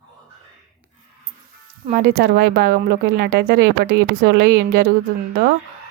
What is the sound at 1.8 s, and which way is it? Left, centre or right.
Speech, right.